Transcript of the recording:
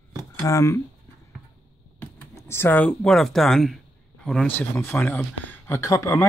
So what I've done, hold on, see if I can find it. I